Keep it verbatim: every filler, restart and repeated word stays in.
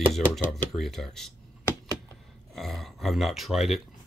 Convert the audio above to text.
These over top of the Createx. Uh, I've not tried it.